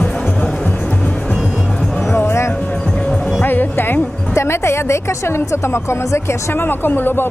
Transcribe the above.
מעולה. איזה טעים. את האמת היה די קשה למצוא את המקום הזה, כי השם המקום הוא לא.